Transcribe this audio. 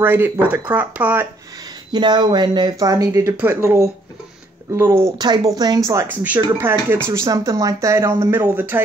It with a crock pot, you know, and if I needed to put little table things like some sugar packets or something like that on the middle of the table.